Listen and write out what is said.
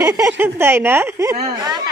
তাই না? হ্যাঁ।